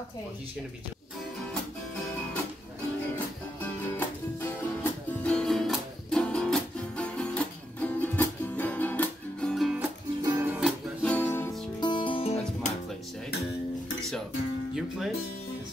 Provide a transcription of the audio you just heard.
Okay. Well, he's gonna be doing. That's my place, eh? So, your place is.